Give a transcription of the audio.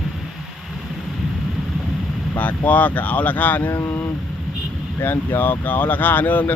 ปากบ่อก็เอาราคาหนึ่ง แล่นเที่ยวก็เอาราคาหนึ่งนะ